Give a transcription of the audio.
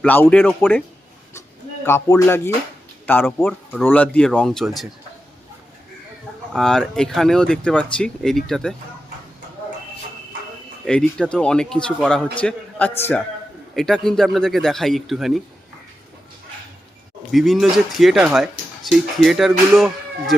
প্লাউডের ওপরে কাপড় লাগিয়ে তার ওপর রোলার দিয়ে রং চলছে। আর এখানেও দেখতে পাচ্ছি এই দিকটাতেও অনেক কিছু করা হচ্ছে। আচ্ছা, এটা কিন্তু আপনাদেরকে দেখাই একটুখানি। বিভিন্ন যে থিয়েটার হয় সেই থিয়েটারগুলো যে